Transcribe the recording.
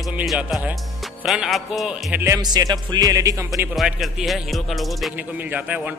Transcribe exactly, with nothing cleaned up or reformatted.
को मिल जाता है। फ्रंट आपको headlamp setup fully L E D company provide करती है। हीरो का लोगो देखने को मिल जाता है। वन।